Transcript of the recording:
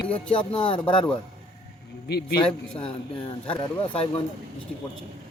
হচ্ছে আপনার বারারুয়া, সাহেব ঝাড়ুয়া, সাহেবগঞ্জ ডিস্ট্রিক্ট পড়ছে।